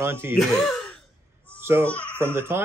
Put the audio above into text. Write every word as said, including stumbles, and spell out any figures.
On T V. So from the time